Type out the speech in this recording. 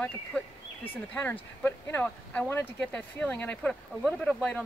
I could put this in the patterns, but you know, I wanted to get that feeling, and I put a little bit of light on.